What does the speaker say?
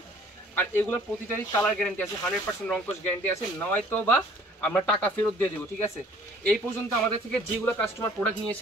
আর এগুলোর প্রতিটারই colour guarantee আছে, 100% রংকশ guarantee আছে, নয়তো বা আমরা টাকা ফেরত দিয়ে দেবো, ঠিক আছে। এই পর্যন্ত আমাদের থেকে যেগুলো কাস্টমার প্রোডাক্ট নিয়েছে।